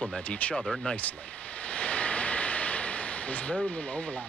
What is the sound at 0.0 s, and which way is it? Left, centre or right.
Speech, left.